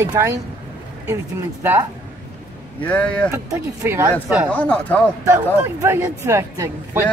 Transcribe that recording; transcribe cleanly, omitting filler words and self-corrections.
Again, anything like that. Yeah. But thank you for your answer. Oh, not at all. That was very interesting. Yeah.